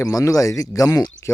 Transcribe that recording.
మందుగా ఇది గమ్ము.